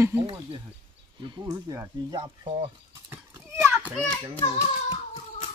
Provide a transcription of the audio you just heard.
有功夫的，就压跑。